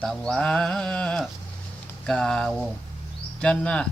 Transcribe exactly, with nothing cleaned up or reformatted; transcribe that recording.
ตวา กล่าว จนะ